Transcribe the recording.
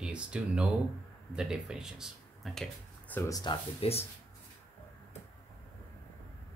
Is to know the definitions. Okay, so we'll start with this.